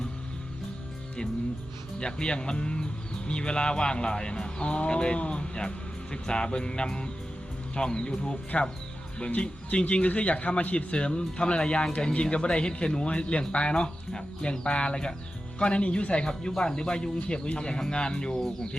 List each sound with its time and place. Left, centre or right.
2.0 s speech: left
8.5 s a man's voice: left
10.9 s speech: left
16.3 s speech: centre